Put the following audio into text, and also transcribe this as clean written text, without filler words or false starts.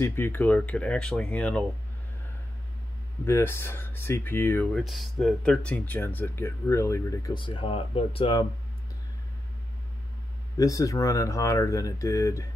CPU cooler could actually handle this CPU. It's the 13th gens that get really ridiculously hot, but this is running hotter than it did.